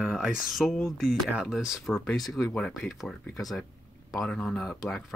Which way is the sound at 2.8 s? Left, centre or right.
Centre.